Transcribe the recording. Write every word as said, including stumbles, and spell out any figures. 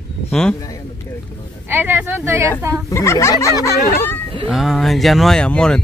¿Mm? Ese asunto ya está. Ah, ya no hay amor.